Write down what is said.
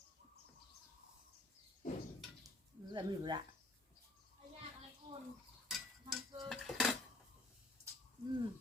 แล้วมีละ